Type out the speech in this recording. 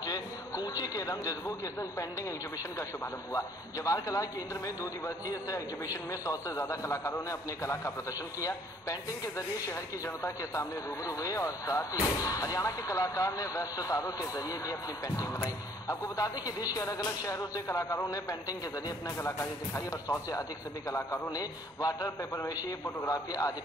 कूची के रंग जज्बों के संग पेंटिंग एग्जीबिशन का शुभारंभ हुआ। जवाहर कला केंद्र में 2 दिवसीय इस एग्जीबिशन में 100 से ज्यादा कलाकारों ने अपनी कला का प्रदर्शन किया। पेंटिंग के जरिए शहर की जनता के सामने रूबरू हुए और साथ ही हरियाणा के कलाकार ने व्यस्त तारों के जरिए भी अपनी पेंटिंग बनाई। आपको बता दें कि देश के अलग अलग शहरों से कलाकारों ने पेंटिंग के जरिए अपना कलाकारी दिखाई और 100 से अधिक सभी कलाकारों ने वाटर, पेपरमेशी, फोटोग्राफी आदि।